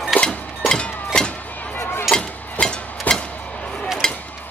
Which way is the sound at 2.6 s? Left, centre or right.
Centre.